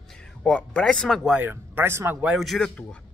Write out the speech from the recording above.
Ó, Bryce McGuire. Bryce McGuire é o diretor.